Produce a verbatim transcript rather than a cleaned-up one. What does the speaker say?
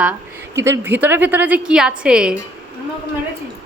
কিন্তু এর ভিতরে ভিতরে যে কি আছে। আমাকে মেরেছি।